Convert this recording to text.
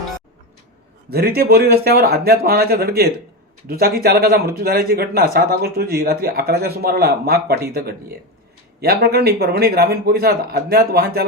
झरी ते बोरी रस्त्यावर अज्ञात वाहनाच्या धडकेत दुचाकी चालकाचा मृत्यू झाल्याची घटना 7 ऑगस्ट रोजी रात्री 11च्या सुमाराला मागपाटी इथं घडली आहे. या प्रकरणी परभणी ग्रामीण पोलिसात अज्ञात वाहन चालक.